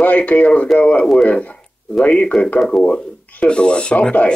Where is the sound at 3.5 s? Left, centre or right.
Centre.